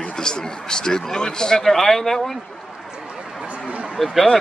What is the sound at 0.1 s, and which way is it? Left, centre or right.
Speech, left.